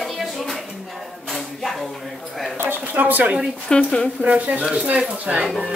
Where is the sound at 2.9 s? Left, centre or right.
Right.